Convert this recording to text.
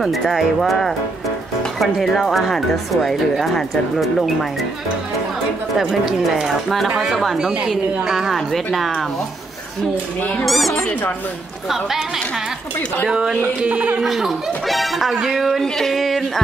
สนใจว่า คอนเทนต์เราอาหารจะสวยหรืออาหารจะลดลงไหม แต่เพื่อนกินแล้ว มานครสวรรค์ต้องกินอาหารเวียดนาม นี่คือช้อนมึง ขอแป้งหน่อยฮะ เดินกิน เอายืนกิน